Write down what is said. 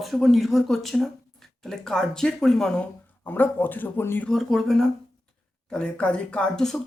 পথের উপর নির্ভর করছে না, তাহলে কার্যের পরিমাণও আমরা পথের উপর নির্ভর করবে না। তাহলে কাজে কার্যশক্তি।